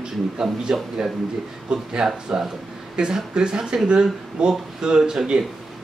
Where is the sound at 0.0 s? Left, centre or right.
Centre.